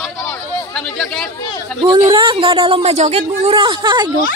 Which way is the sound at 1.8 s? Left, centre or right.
Centre.